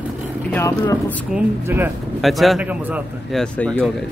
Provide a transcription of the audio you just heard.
यहाँ पे पुरसुकून जगह है। अच्छा। बैठने का मज़ा आता है। यस, सही हो गया।